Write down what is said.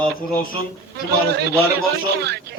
Gafur olsun. Cumanız mübarek olsun.